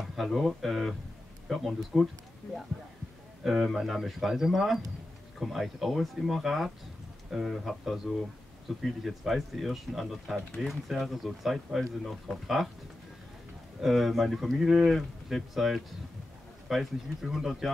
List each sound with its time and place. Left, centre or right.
0.0 s speech: centre
3.4 s speech: centre
13.7 s speech: centre